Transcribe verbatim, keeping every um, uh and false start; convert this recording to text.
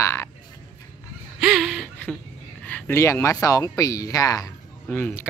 าท เลี้ยงมาสองปีค่ะ อืม